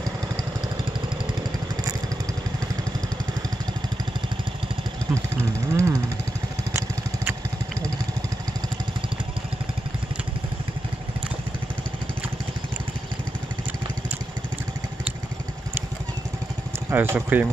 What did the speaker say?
ไอศครีม